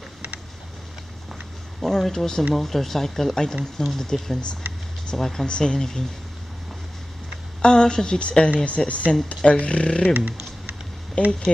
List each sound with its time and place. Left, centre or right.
1.8 s speech: centre
7.6 s speech: centre
10.1 s typing: right
11.2 s speech: left